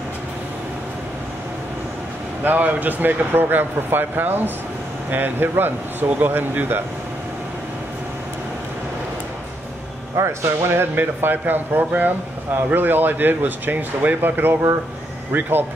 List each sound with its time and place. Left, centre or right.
2.4 s a man's voice: right
10.1 s a man's voice: right